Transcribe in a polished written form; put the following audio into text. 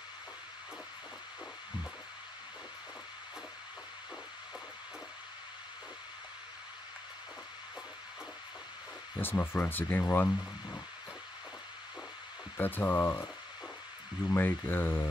Yes, my friends, the game run better. You make a